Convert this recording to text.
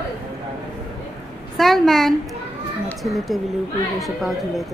সালমান, আমার ছেলে টেবিলের উপর বসে পা ঝুলাইতে।